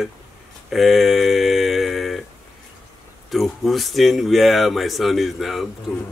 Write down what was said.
To Houston, where my son is now, to.